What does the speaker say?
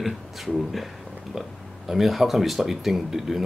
True. But I mean, how come we stop eating? Do you know?